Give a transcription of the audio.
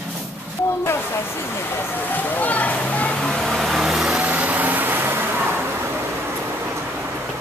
Uşaqsan, siz necəsiniz?